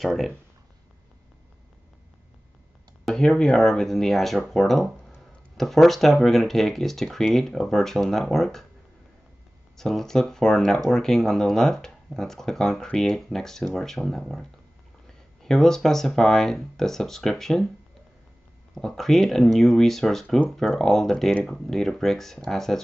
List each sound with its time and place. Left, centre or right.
0.0 s speech: centre
3.1 s speech: centre
9.8 s speech: centre
15.4 s speech: centre
18.8 s speech: centre